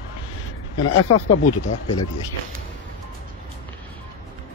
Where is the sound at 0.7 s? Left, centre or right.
Left.